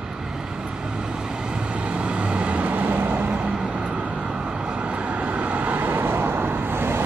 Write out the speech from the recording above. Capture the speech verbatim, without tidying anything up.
(no speech)